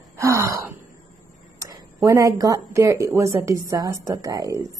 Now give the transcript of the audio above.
When I got there, it was a disaster, guys.